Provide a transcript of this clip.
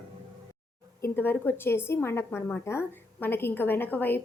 ఇంతవరకు వచ్చేసి మండపం అనమాట. మనకి ఇంకా వెనక వైపు.